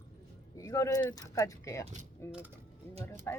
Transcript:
이거를 바꿔줄게요. 이거를 빨.